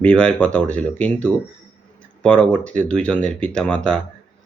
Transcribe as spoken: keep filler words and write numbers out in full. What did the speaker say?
বিবাহের কথা উঠেছিল, কিন্তু পরবর্তীতে দুইজনের পিতামাতা।